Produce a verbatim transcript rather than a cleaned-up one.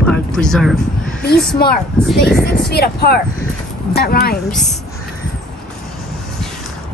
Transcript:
Park Preserve. Be smart. Stay six feet apart. That rhymes.